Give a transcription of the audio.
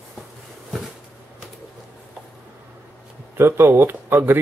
Вот это вот агрегат.